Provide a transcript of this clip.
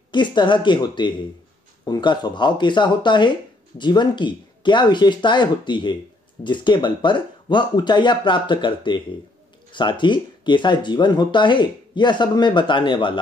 किस तरह के होते हैं, उनका स्वभाव कैसा होता है, जीवन की क्या विशेषताएं होती है जिसके बल पर वह ऊंचाइयां प्राप्त करते हैं, साथ ही कैसा जीवन होता है, यह सब मैं बताने वाला।